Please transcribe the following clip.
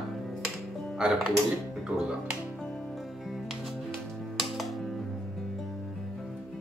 അരപ്പുപൊടി ഇട്ട് കൊടുക്കാം.